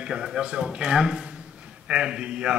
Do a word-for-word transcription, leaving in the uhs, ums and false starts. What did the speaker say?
uh, S L C A N and the uh,